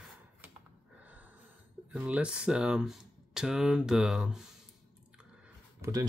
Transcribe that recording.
And let's turn the potential.